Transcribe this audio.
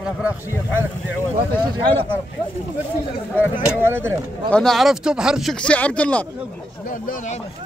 فراخشيه بحالك نبيعوها شحال؟ نبيعوها على درهم. أنا عرفته بحرشك سي عبد الله. لا لا نعم.